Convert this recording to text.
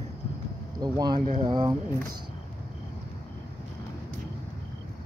LaWanda is.